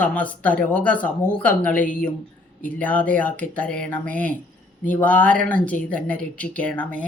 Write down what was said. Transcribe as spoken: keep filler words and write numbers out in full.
സമസ്ത രോഗസമൂഹങ്ങളെയും ഇല്ലാതെയാക്കി തരണമേ, നിവാരണം ചെയ്തെന്നെ രക്ഷിക്കണമേ.